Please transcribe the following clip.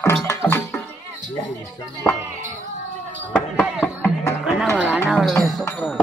அண்ணாமலை அண்ணாமலை சூப்பராக.